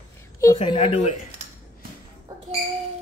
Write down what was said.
Okay, now do it. Okay.